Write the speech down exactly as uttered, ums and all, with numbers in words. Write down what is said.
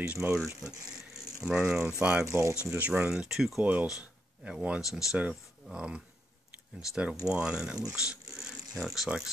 These motors, but I'm running on five volts. I'm just running the two coils at once instead of um, instead of one, and it looks it looks like.